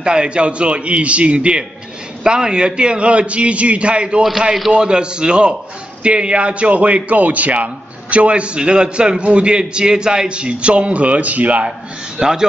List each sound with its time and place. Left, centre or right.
0.0 s a man's voice: centre
4.2 s a man's voice: centre; by 11.7 s right
12.2 s a man's voice: centre